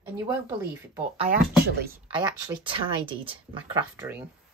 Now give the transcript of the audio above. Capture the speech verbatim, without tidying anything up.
And you won't believe it, but I actually, I actually tidied my craft room.